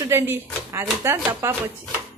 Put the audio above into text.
அதுதான் தப்பா போச்சு.